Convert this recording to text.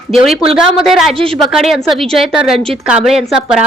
देवळी पुलगावमध्ये राजेश बकाडे यांचा विजय तर रणजित कांबळे यांचा पराभव.